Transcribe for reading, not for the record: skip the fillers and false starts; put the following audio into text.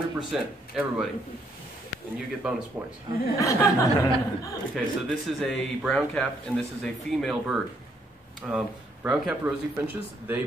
100%, everybody. And you get bonus points. Okay, so this is a brown cap and this is a female bird. Brown-capped rosy finches, they